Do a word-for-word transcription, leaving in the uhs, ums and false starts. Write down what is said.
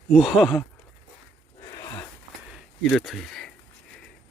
우와, 이렇다 이래.